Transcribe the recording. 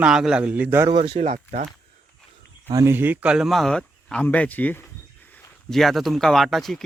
आग लागलेली, दरवर्षी लागता. आणि ही कलमा हत आंब्याची, जी आता तुमका वाटाची.